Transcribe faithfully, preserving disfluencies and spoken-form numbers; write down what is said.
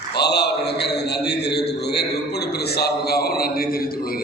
பாலா அவர்களுக்கு எனது நன்றி தெரிவித்துக் கொள்கிறேன். ருக்மிணி பிரஸ் சார்பாகவும் நன்றி தெரிவித்துக் கொள்கிறேன்.